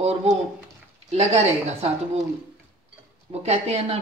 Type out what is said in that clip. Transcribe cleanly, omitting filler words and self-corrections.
और वो लगा रहेगा साथ। वो कहते हैं ना।